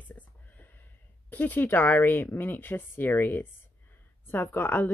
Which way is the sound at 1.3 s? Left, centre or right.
Left.